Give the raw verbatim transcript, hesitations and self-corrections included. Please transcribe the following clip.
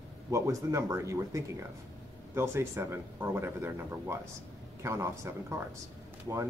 What was the number you were thinking of? They'll say seven or whatever their number was. Count off seven cards. One,